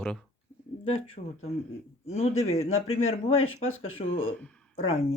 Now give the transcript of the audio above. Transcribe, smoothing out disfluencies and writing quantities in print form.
Да чого там? Ну, диви, наприклад, буває ж Пасха, що рання.